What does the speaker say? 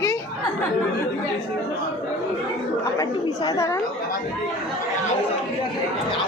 আপা একটু বিষয় দাঁড়ান।